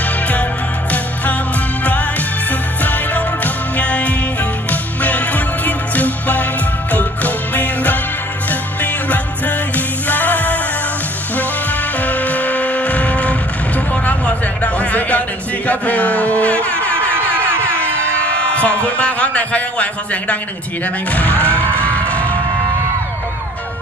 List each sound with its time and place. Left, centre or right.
2.8 s music: left
12.0 s music: left
14.0 s a sound: left
21.1 s music: left